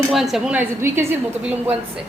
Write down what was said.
আনছে, মনে হয় যে 2 কেজির মতো বিলম্ব আনছে।